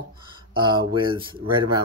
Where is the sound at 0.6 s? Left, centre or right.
Centre.